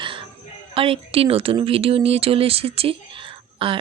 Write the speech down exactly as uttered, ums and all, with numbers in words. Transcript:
আর একটি নতুন ভিডিও নিয়ে চলে এসেছি। আর।